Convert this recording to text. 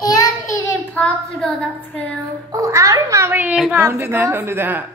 And eating popsicles at school. Oh, I remember eating popsicles. Hey, don't do that, don't do that.